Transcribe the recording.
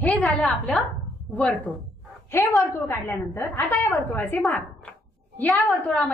हे झालं आपलं वर्तुळ. हे वर्तुळ काढल्यानंतर आता या वर्तुळाचे भाग. या वर्तुळामध्ये.